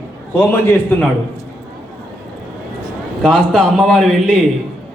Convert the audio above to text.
హోమం చేస్తున్నాడు. కాస్త అమ్మవారు వెళ్ళి